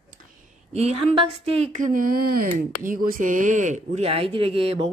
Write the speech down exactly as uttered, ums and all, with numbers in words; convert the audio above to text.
이 함박 스테이크는 이곳에 우리 아이들에게 먹